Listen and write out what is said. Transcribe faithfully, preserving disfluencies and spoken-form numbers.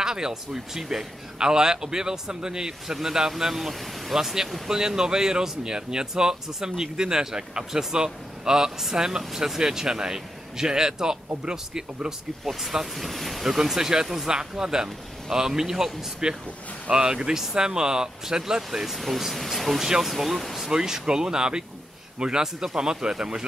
Vyprávěl svůj příběh, ale objevil jsem do něj přednedávnem vlastně úplně nový rozměr, něco, co jsem nikdy neřekl, a přesto uh, jsem přesvědčený, že je to obrovsky, obrovsky podstatný. Dokonce, že je to základem uh, mýho úspěchu. Uh, když jsem uh, před lety spouštěl svou, svoji školu návyků, možná si to pamatujete, možná